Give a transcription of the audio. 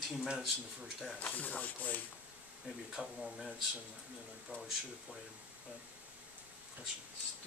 Minutes in the first half, so he probably played maybe a couple more minutes than I probably should have played him. But question.